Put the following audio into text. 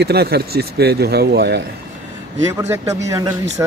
कितना खर्च इस पे जो है वो आया है? ये प्रोजेक्ट अभी अंडर रिसर्च।